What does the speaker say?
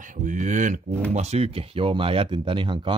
Yön kuuma syke. Joo, mä jätin tän ihan.